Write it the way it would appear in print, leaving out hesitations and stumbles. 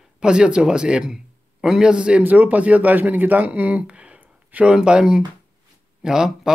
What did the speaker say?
Passiert sowas eben. Und mir ist es eben so passiert, weil ich mit den Gedanken schon beim Bau